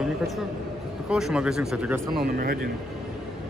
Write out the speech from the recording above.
Я не хочу. Хороший магазин, кстати, гастрономный магазин.